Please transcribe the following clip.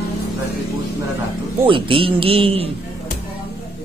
11.900. Woi, tinggi.